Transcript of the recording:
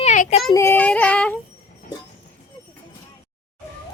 ऐकत नाही रा.